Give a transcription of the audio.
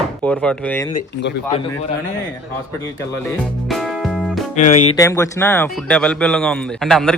4:45 అయింది. ఇంకో 15 మినిట్స్లోనే హాస్పిటల్కి వెళ్ళాలి. మేము ఈ టైంకి వచ్చినా ఫుడ్ అవైలబుల్గా ఉంది. అంటే అందరికి.